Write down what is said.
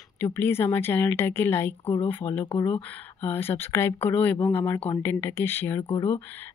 তো প্লিজ আমার চ্যানেলটাকে লাইক করো, ফলো করো, সাবস্ক্রাইব করো এবং আমার কন্টেন্টটাকে শেয়ার করো।